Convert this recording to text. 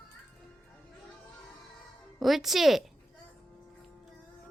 옳지.